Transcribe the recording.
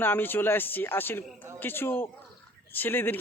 আমি চলে আসছি আসলে কিছু ছেলেদের।